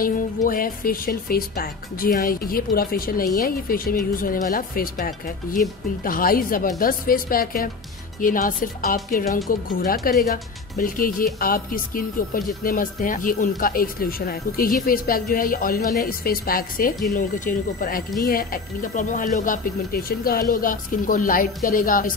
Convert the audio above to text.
हूँ वो है facial face pack. जी हाँ, ये पूरा फेशियल नहीं है, ये फेशियल में यूज होने वाला फेस पैक है। ये इंतहाई ज़बरदस्त फेस पैक है। ये ना सिर्फ आपके रंग को गोरा करेगा बल्कि ये आपकी स्किन के ऊपर जितने मसले हैं ये उनका एक सोल्यूशन है, क्योंकि ये फेस पैक जो है ये all in one है। इस फेस पैक से जिन लोगों के चेहरे के ऊपर एक्नी है, एक्नी का प्रॉब्लम हल होगा, पिगमेंटेशन का हल होगा, स्किन को लाइट करेगा।